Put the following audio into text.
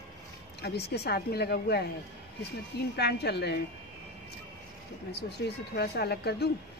अब इसके साथ में लगा हुआ है, इसमें 3 प्लांट चल रहे हैं, तो मैं सोच रही हूँ इसे थोड़ा सा अलग कर दूँ।